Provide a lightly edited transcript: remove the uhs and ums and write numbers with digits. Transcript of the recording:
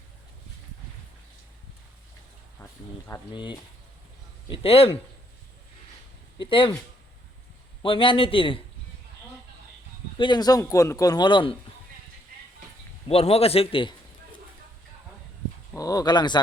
ผัดหมี่ ผัดหมี่ พี่เต็ม พี่เต็ม ห้วยแม่นอยู่ตินี่ คือจั่งทรงโกนหัวโล้น บวชหัวกะสึกติ โอ้ กำลังซัก